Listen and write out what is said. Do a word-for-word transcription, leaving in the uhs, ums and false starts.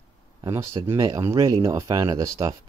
I must admit, I'm really not a fan of the stuff.